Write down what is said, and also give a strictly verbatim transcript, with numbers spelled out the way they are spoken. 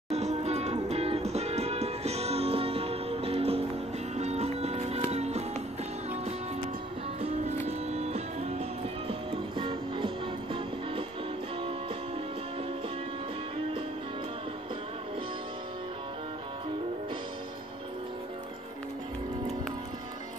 (no speech)